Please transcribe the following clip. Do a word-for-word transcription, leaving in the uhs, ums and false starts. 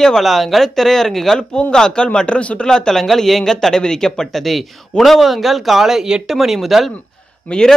வளாகங்கள், திரையரங்குகள், பூங்காக்கள் மற்றும் சுற்றுலா தலங்கள் இயங்க தடை விதிக்கப்பட்டது. உணவகங்கள் காலை எட்டு மணி முதல் இரவு.